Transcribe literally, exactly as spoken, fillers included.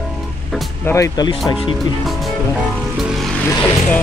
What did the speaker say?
Laray, Talisay City. So, this is uh,